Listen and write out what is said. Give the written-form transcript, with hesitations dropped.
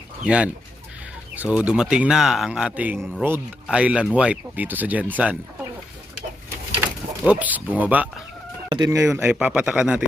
Yan. So dumating na ang ating Rhode Island White dito sa GenSan. Oops, bumaba. Natin ngayon ay papatakan natin.